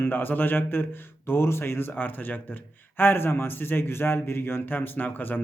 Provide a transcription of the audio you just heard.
Azalacaktır. Doğru sayınız artacaktır. Her zaman size güzel bir yöntem sınav kazandırır.